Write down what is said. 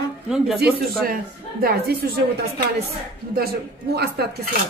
Ну, для тортика. Здесь уже, да, здесь уже вот остались, ну, даже, ну, остатки сладкого.